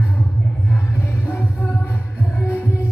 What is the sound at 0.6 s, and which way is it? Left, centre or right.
Music, left.